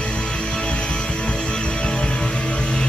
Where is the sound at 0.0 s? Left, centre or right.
Left.